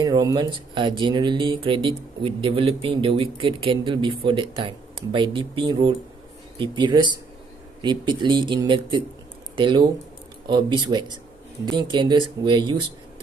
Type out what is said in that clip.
Romans are generally credited with developing the wicked candle before that time, by dipping rolled papyrus repeatedly in melted tallow or beeswax. The candles were used.